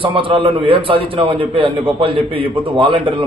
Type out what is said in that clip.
సంవత్సరాల్లో నువ్వు ఏం సాధించినావు అని చెప్పి అన్ని గొప్పలు చెప్పి ఈ పొద్దు వాలంటీర్లు.